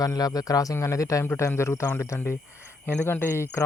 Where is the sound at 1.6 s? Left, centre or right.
Left.